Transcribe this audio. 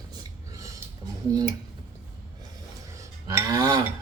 ตำบักหุ่ง